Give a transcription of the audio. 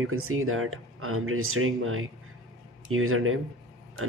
You can see that I'm registering my username and